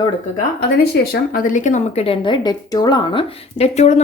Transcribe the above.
എടുക്കുക. അതിനുശേഷം അതിലേക്ക് നമുക്ക് ഇടേണ്ടത് ഡെറ്റോളാണ്. ഡെറ്റോൾ.